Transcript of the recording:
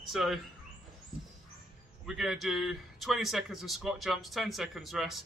So we're going to do 20 seconds of squat jumps, 10 seconds rest.